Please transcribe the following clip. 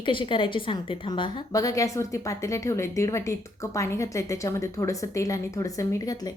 कशी करायची सांगते, थांबा हा. बघा, गॅसवरती पातेलं ठेवलंय, 1.5 वाटी इतकं पाणी घातलंय, त्याच्यामध्ये थोडंसं तेल आणि थोडंसं मीठ घातलंय.